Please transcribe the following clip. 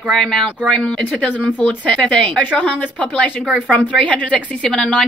Greymouth in 2014-15. Otorohanga's population grew from 367 in